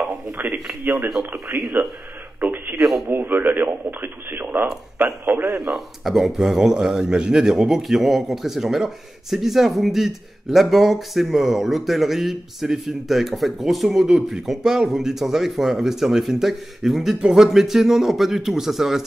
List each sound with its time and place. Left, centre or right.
0.0 s a sound: right
0.8 s speech: right
1.5 s speech: right
2.4 s a sound: right
2.8 s a man's voice: centre
3.1 s speech: right
5.7 s a man's voice: centre